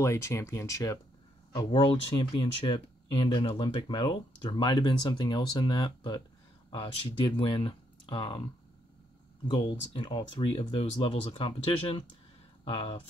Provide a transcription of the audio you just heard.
Championship, a world championship, and an Olympic medal. There might have been something else in that, but she did win golds in all three of those levels of competition.